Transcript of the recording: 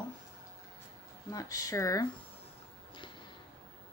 I'm not sure.